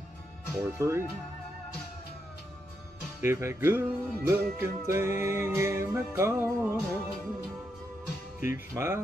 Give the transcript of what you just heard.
or three. If a good-looking thing in the corner keeps smiling.